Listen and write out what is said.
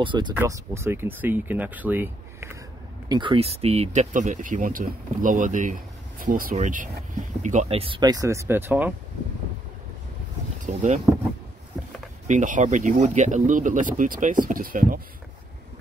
Also, it's adjustable, so you can see you can actually increase the depth of it if you want to lower the floor storage. You got a space for the spare tire. It's all there. Being the hybrid, you would get a little bit less boot space, which is fair enough.